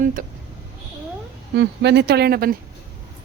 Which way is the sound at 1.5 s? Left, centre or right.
Right.